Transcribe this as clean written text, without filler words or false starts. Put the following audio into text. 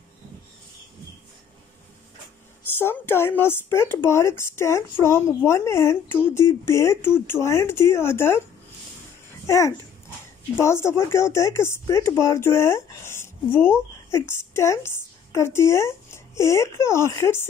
Sometime a split bar extend from one end to the bay to join the other end. बाज़ दफ़ा क्या होता है कि स्प्लिट बार जो है वो एक्सटेंड्स करती है एक आखिर से।